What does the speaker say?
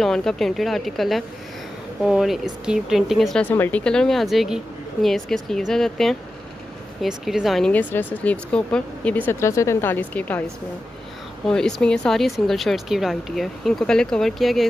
Lawn का printed article है और इसकी प्रिंटिंग इस तरह से मल्टी कलर में आ जाएगी। ये इसके स्लीव्स आ जाते हैं, ये इसकी डिज़ाइनिंग है इस तरह से स्लीव्स के ऊपर। ये भी 1743 के प्राइस में है और इसमें ये सारी सिंगल शर्ट्स की वैरायटी है। इनको पहले कवर किया गया।